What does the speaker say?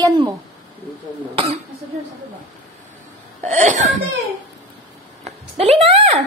Yan mo. Dali na!